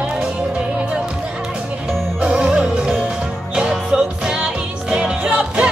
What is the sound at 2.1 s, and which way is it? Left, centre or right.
Music, centre.